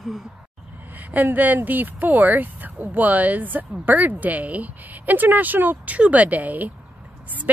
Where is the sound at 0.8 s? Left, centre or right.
Right.